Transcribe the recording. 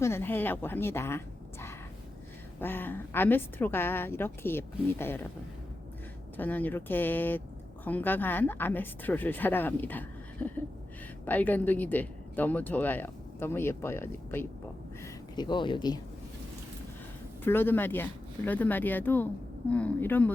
는 하려고 합니다. 자, 와, 아메스트로가 이렇게 예쁩니다, 여러분. 저는 이렇게 건강한 아메스트로를 사랑합니다. 빨간 둥이들 너무 좋아요. 너무 예뻐요. 예뻐 예뻐. 그리고 여기 블러드 마리아도 이런.